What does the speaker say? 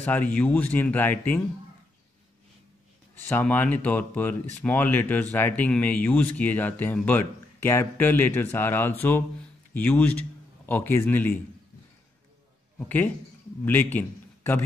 Are used in writing, सामान्य तौर पर small letters writing में यूज़ किए जाते हैं, but capital letters are also used occasionally. Okay, लेकिन कभी।